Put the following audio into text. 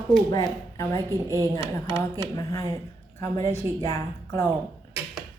ปลูกแบบเอาไว้กินเองอะ่ะ แล้วเขาก็เก็บมาให้ เขาไม่ได้ฉีดยากรอบ